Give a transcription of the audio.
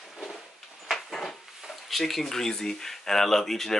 Chicken greasy, and I love each and every.